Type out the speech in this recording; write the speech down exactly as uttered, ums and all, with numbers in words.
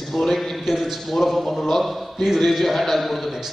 Boring, in case it's more of a monologue, please raise your hand, I'll go to the next.